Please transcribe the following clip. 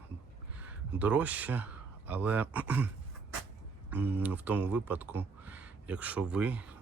Дорожче, але в тому випадку, якщо ви